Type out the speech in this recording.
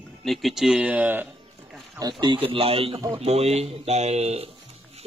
នេះគឺជាទីកន្លែងមួយដែល។